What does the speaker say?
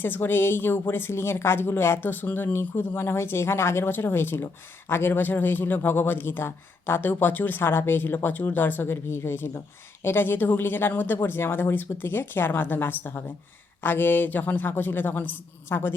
বিশেষ করে এই যে উপরে সিলিংয়ের কাজগুলো এত সুন্দর নিখুঁত মানে হয়েছে। এখানে আগের বছরও হয়েছিল, আগের বছর হয়েছিল ভগবদ্গীতা, তাতেও প্রচুর সাড়া পেয়েছিল, প্রচুর দর্শকের ভিড় হয়েছিল। এটা যেহেতু হুগলি জেলার মধ্যে পড়ছে, আমাদের হরিশপুর থেকে খেয়ার মাধ্যমে আসতে হবে। আগে যখন সাঁকো ছিল তখন সাঁকো।